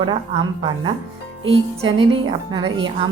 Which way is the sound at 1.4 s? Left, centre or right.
Right.